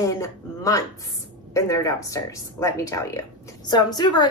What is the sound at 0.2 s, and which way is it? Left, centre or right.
A woman's voice, centre.